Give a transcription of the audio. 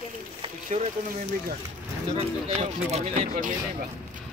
Picture ko na may migas. Pamili, pamili ba?